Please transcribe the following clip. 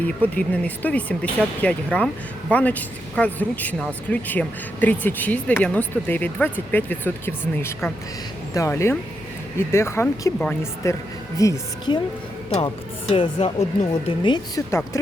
Подрібнений 185 грам, баночка зручна з ключем 36,99, 25% знижка. Далі йде Ханкі Банністер віскі. Так, це за одну одиницю. Так,